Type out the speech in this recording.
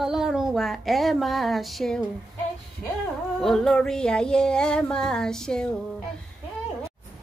Ọlọ́run wa, ẹ máa ṣe o. Olórí ayé, ẹ máa ṣe o.